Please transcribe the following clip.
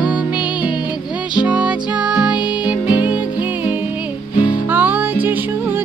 মেঘ সাজায় মেঘে আজ।